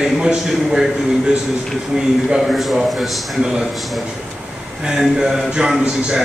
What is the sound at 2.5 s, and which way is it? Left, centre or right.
Speech, centre.